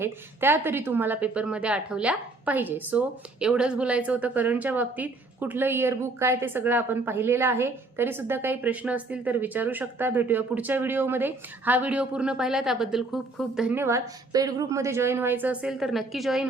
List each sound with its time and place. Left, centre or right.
0.0 s speech: centre